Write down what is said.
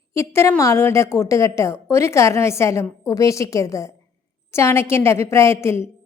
ഇത്തരം ആളുകളുടെ കൂട്ടുകെട്ട് ഒരു കാരണവശാലും ഉപേക്ഷിക്കരുത്. ചാണക്യന്റെ അഭിപ്രായത്തിൽ.